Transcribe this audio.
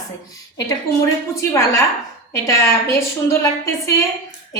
এটা কোমরের কুচি বালা, এটা বেশ সুন্দর লাগতেছে।